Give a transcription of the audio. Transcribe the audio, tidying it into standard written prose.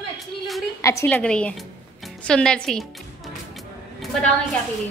अच्छी नहीं लग रही? अच्छी लग रही है, सुंदर सी। बताओ मैं क्या पी रही हूँ?